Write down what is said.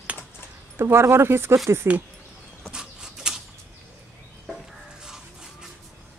তো বড় বড় পিস করতেছি।